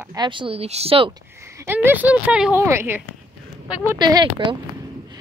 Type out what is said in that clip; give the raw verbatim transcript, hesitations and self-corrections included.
Absolutely soaked. And this little tiny hole right here. Like, what the heck, bro?